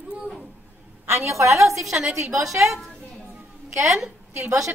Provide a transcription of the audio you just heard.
אני יכולה להוסיף שנה תלבושת? כן? תלבושת.